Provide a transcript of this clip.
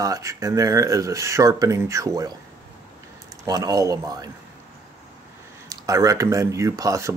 Notch in there as a sharpening choil on all of mine. I recommend you possibly